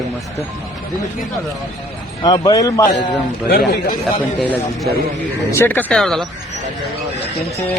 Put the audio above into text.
मस्त. बैल. एकदम बढिया. आपण त्याला विचारू. शेट, कसं काय झाला? त्यांचे.